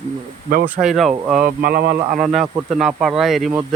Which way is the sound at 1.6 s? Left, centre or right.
Right.